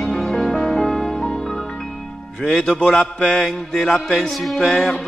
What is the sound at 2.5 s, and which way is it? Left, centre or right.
Speech, centre.